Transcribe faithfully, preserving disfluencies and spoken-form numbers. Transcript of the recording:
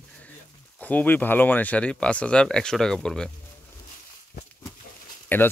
খুবই ভালো মানের শাড়ি, পাঁচ হাজার একশো টাকা পড়বে। এটা।